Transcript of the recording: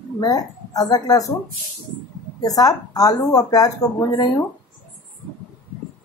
मैं अदरक लहसुन के साथ आलू और प्याज को भून रही हूँ।